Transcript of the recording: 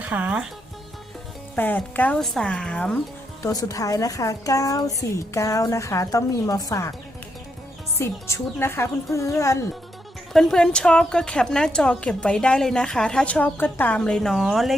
คะ893 ตัวสุดท้ายนะคะ 949 นะคะ ต้องมีมาฝาก 10 ชุดนะคะเพื่อนๆ เพื่อนๆชอบก็แคปหน้าจอเก็บไว้ได้เลยนะคะ ถ้าชอบก็ตามเลยเนาะเลข